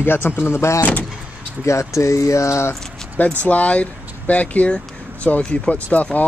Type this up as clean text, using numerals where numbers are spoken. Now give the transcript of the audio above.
We got something in the back. We got a bed slide back here. So if you put stuff all